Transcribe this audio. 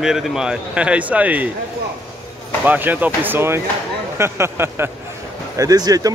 Primeira demais. É isso aí. Bastante opções. É desse jeito.